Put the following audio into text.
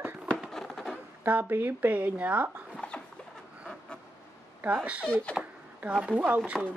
ဒါဘေးပဲညာဒါအရှိဒါဘူးအောက်ခြေ။